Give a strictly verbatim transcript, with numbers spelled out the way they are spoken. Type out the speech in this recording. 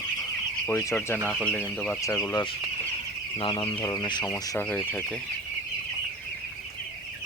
পরিচর্যা না করলে কিন্তু বাচ্চাগুলোর নানান ধরনের সমস্যা হয়ে থাকে।